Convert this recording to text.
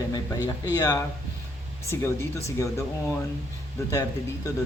May paiyak-iyak, sigaw dito, sigaw doon, Duterte dito,